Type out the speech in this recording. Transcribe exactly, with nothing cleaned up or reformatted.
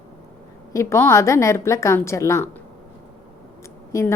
இப்போ அதை நெருப்பில் காமிச்சிடலாம். இந்த.